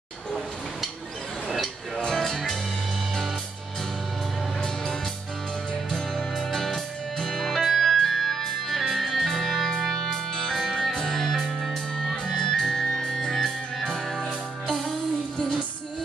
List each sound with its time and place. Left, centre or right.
2.1 s music: centre
6.5 s music: centre
10.3 s music: centre
10.6 s music: centre